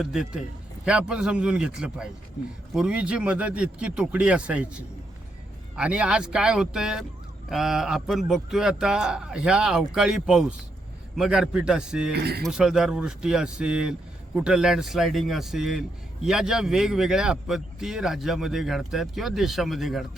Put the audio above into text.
देते हे आपण समजून घेतलं पाहिजे. पूर्वीची मदत इतकी तुकडी असायची आणि आज काय होतंय, आपण बघतोय आता ह्या अवकाळी पाऊस, मग गारपीट असेल, मुसळधार वृष्टी असेल, कुठं लँडस्लायडिंग असेल, या ज्या वेगवेगळ्या आपत्ती राज्यामध्ये घडतात किंवा देशामध्ये घडतात.